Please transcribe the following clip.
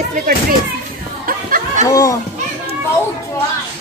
Trick or treat. Oo.